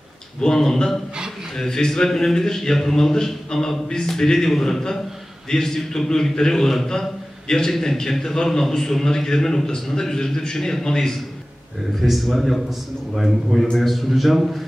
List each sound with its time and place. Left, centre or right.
0.4 s a man's voice: centre
11.9 s a man's voice: centre